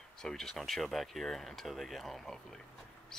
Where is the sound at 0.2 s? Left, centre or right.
Centre.